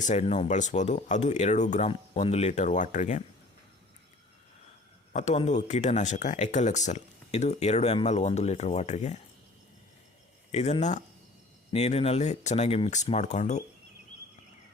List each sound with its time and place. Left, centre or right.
0.0 s speech: left
5.1 s speech: left
10.5 s speech: left